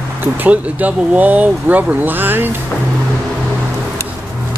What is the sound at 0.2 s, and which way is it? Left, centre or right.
Speech, right.